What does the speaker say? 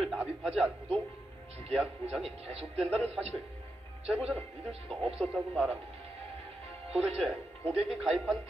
납입하지 않고도 주계약 보장이 계속된다는 사실을 제보자는 믿을 수가 없었다고 말합니다. 도대체 고객이 가입한